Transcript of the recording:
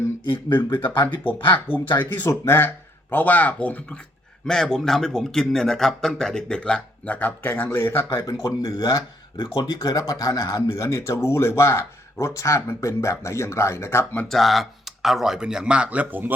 อีกหนึ่งผลิตภัณฑ์ที่ผมภาคภูมิใจที่สุดนะฮะเพราะว่า แม่ผมทำให้ผมกินเนี่ยนะครับตั้งแต่เด็กๆแล้วนะครับแกงฮังเลถ้าใครเป็นคนเหนือ หรือคนที่เคยรับประทานอาหารเหนือเนี่ยจะรู้เลยว่ารสชาติมันเป็นแบบไหนอย่างไรนะครับ มันจะอร่อยเป็นอย่างมากและผมก็